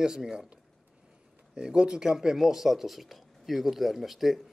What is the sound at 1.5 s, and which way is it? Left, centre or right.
Speech, centre.